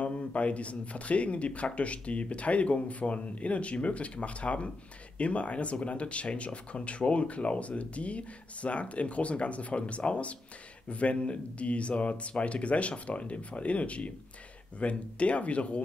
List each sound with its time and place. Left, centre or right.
0.0 s speech: left